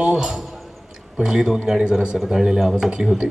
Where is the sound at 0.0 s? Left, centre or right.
Centre.